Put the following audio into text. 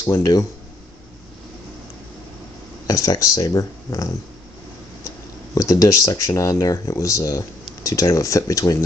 Windoo FX Saber. With the dish section on there, it was too tight of a fit between